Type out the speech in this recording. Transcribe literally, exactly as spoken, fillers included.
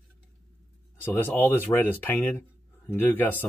So this all this red is painted. You do got some.